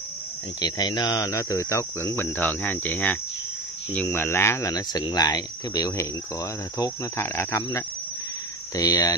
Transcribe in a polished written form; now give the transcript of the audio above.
Anh chị thấy nó tươi tốt vẫn bình thường ha anh chị ha. Nhưng mà lá là nó sựng lại, cái biểu hiện của thuốc nó đã thấm đó. Thì.